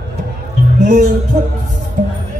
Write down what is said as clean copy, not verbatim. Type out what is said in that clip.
เมืองทุก